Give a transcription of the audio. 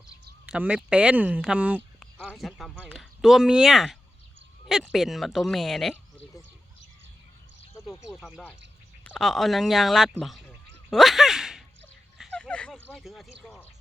ทำไม่เป็นทำ เอาให้ฉันทำให้ไหม ตัวเมียเฮ็ดเป็นมาตัวแม่เด้ ไม่ได้ตัวผู้ถ้าตัวผู้ทำได้ เอาหนังยางรัดบ่ ไม่ถึงอาทิตย์ก็